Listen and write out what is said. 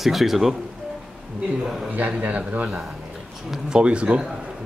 6 weeks ago. ရာသီလာတာဘယ်တော့လာလဲ။ 4 weeks ago.